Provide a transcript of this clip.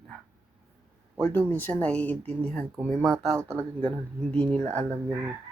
Although minsan naiintindihan ko, may mga tao talagang ganun, hindi nila alam yung